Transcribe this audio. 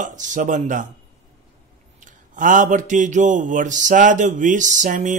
સંબંધ. આ પરથી જો વરસાદ 20 સેમી.